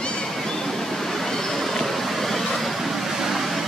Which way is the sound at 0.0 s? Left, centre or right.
Left.